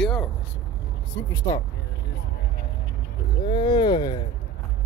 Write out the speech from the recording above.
Yeah, super stop. Yeah.